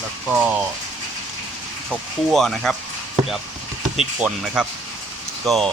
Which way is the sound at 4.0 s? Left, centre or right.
Centre.